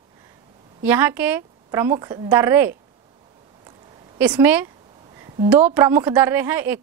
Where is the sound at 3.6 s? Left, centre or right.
Centre.